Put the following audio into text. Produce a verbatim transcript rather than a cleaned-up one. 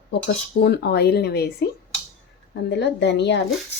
ఒక స్పూన్ ఆయిల్ని వేసి అందులో ధనియాలు.